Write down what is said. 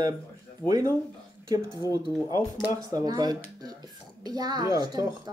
Bueno gibt, wo du aufmachst, aber Nein, bei... Ja, Ja, stimmt. Doch.